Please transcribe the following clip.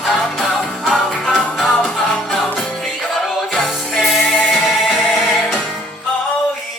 그가 바로 장수맨.